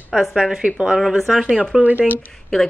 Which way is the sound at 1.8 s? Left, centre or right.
Right.